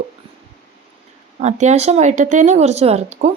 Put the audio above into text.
അത്യാവശ്യം വൈകിട്ടത്തേന് കുറച്ച് വറുക്കും.